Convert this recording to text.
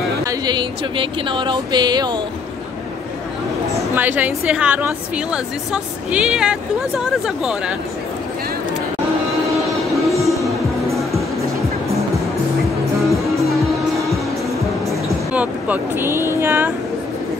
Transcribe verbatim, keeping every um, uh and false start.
A gente, eu vim aqui na Oral B, ó. Mas já encerraram as filas e só e é duas horas agora. Uma pipoquinha.